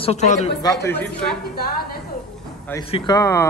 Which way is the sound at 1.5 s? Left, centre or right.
Left.